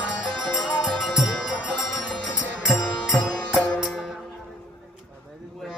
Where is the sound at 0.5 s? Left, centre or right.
Centre.